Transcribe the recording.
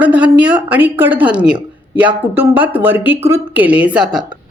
तृणधान्य आणि कडधान्य या कुटुंबात वर्गीकृत केले जातात.